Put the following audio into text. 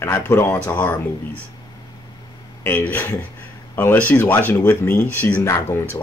And I put her on to horror movies. And unless she's watching it with me, she's not going to